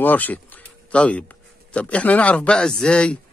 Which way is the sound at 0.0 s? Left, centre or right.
Centre.